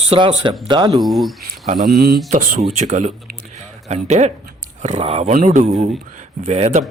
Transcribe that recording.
శబ్దాలు అనంత సూచికలు. అంటే రావణుడు వేద